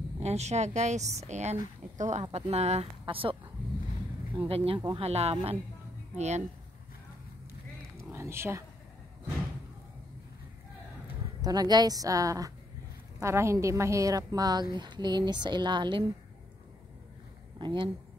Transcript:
Ayan siya guys. Ayan, ito apat na paso. Ang ganyan kong halaman. Ayan. Ayan siya. Ito na guys, para hindi mahirap maglinis sa ilalim. Ayan.